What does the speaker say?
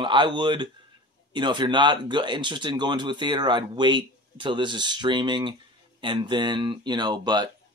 I would, you know, if you're not interested in going to a theater, I'd wait till this is streaming, and then, you know, but.